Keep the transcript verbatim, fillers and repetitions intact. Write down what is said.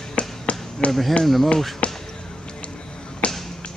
I've been handing them out.